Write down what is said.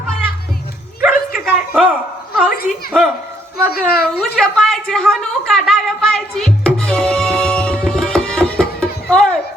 खरंच का काय? हा. भाऊजी. हा. मग उजव्या पायाची हानू का डाव्या पायाची? ओय.